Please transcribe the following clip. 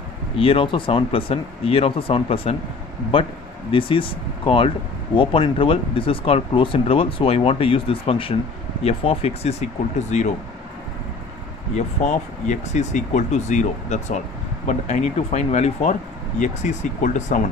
Here also 7 present, here also 7 present, but this is called open interval, this is called closed interval. So I want to use this function f of x is equal to 0. F of x is equal to 0, that's all. But I need to find value for x is equal to 7.